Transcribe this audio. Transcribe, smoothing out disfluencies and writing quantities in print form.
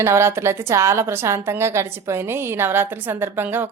నవరాత్రులు అయితే చాలా ప్రశాంతంగా గడిచిపోయినాయి. ఈ నవరాత్రుల సందర్భంగా.